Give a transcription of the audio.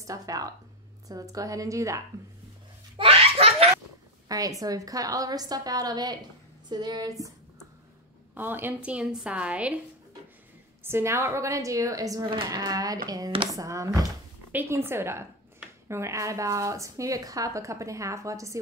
Stuff out. So let's go ahead and do that. All right, so we've cut all of our stuff out of it. So there's all empty inside. So now what we're gonna do is we're gonna add in some baking soda. And we're gonna add about maybe a cup, a cup and a half. We'll have to see.